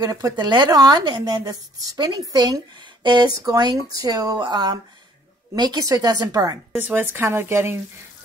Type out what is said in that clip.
Going to put the lid on, and then the spinning thing is going to make it so it doesn't burn. This was kind of getting